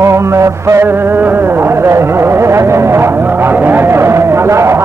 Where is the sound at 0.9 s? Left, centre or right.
Right.